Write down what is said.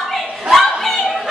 Help me!